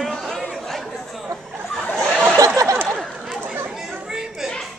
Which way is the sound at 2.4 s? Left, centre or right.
Right.